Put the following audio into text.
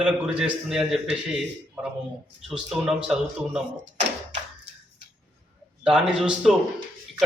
గురి చేస్తుంది అని చెప్పేసి మనము చూస్తూ ఉన్నాం, చదువుతూ ఉన్నాము. దాన్ని చూస్తూ ఇక్కడ.